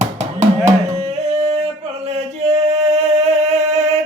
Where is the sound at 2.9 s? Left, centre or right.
Right.